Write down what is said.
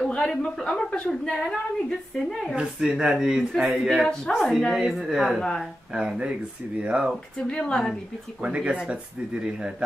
وغريب ما في الأمر فاش ولدنا هنا راني جلست هنايا. جلستي هنا نيت. نفست بها شهر هنايا، سبحان الله. هنايا جلستي بها. كتب لي الله هاد البيت يكون وأنا جالس في هاد السديديري هذا.